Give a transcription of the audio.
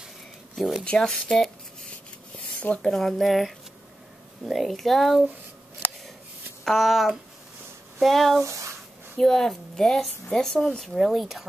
You adjust it, slip it on there, and there you go. Now you have this. This one's really